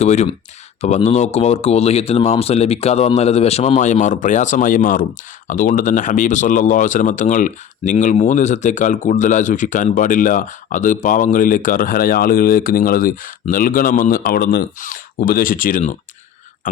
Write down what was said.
വരും. അപ്പോൾ വന്നു നോക്കുമ്പോൾ അവർക്ക് ഉളുഹിയ്യത്തിന് മാംസം ലഭിക്കാതെ വന്നാൽ അത് വിഷമമായി മാറും, പ്രയാസമായി മാറും. അതുകൊണ്ട് തന്നെ ഹബീബ് സല്ലല്ലാഹു അലൈഹി വസല്ലം തങ്ങൾ നിങ്ങൾ 3 ദിവസത്തേക്കാൾ കൂടുതലായി സൂക്ഷിക്കാൻ പാടില്ല, അത് പാവങ്ങളിലേക്ക്, അർഹരായ ആളുകളിലേക്ക് നിങ്ങളത് നൽകണമെന്ന് അവിടുന്ന് ഉപദേശിച്ചിരുന്നു.